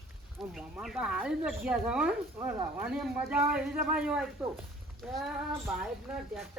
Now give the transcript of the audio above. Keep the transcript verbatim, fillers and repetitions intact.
મોમાં તો હારી જગ્યા છે હો. હવે રહેવાની એમ મજા આવે એવી છે ભાઈ હોય તો. એ બાઈક ને ટ્રેક્ટર.